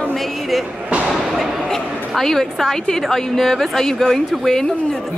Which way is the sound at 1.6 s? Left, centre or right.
Centre.